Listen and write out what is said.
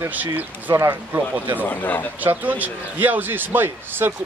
Și zona clopotelor. Da. Și atunci ei au zis, măi, să-l.